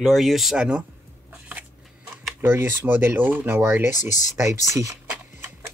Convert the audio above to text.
Glorious Model O na wireless is Type C.